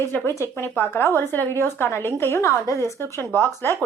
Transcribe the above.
பேஜில் போய் செக் பண்ணி பார்க்கலாம். ஒரு சில வீடியோஸ்க்கான லிங்கையும் நான் வந்து டிஸ்கிரிப்ஷன் பாக்ஸில்.